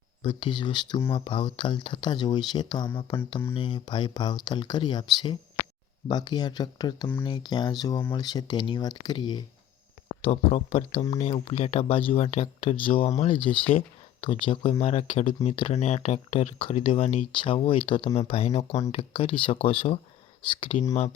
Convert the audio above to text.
બધી જ વસ્તુમાં ભાવતાલ થતા જ હોય છે, તો આમાં પણ તમને ભાઈ ભાવતાલ કરી આપશે. બાકી આ ટ્રેક્ટર તમને ક્યાં જોવા મળશે તેની વાત કરીએ તો પ્રોપર તમને ઉપલેટા બાજુ આ ટ્રેક્ટર જોવા મળી જશે. તો જે કોઈ મારા ખેડૂત મિત્રને આ ટ્રેક્ટર ખરીદવાની ઈચ્છા હોય તો તમે ભાઈનો કોન્ટેક કરી શકો છો. સ્ક્રીનમાં.